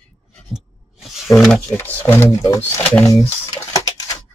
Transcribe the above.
Pretty much it's one of those things.